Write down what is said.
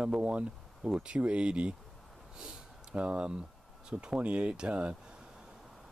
Number one, we'll go 280. So 28 ton.